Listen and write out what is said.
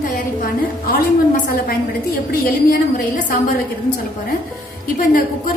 தயாரிப்பான all in one masala பயன்படுத்தி எப்படி எளிமையான முறையில் சாம்பார் வைக்கிறதுன்னு சொல்ல போறேன். இப்போ இந்த குக்கர்.